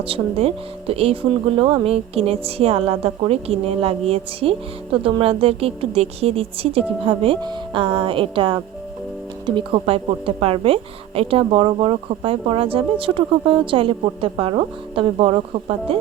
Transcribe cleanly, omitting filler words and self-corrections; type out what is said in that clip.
পছন্দের। তো এই ফুলগুলো আমি কিনেছি, আলাদা করে কিনে লাগিয়েছি। তো তোমাদেরকে একটু দেখিয়ে দিচ্ছি যে কিভাবে এটা তুমি খোপায় পরতে পারবে। এটা বড় বড় খোপায় পরা যাবে, ছোট খোপায়ও চাইলে পরতে পারো, তবে বড় খোপাতে।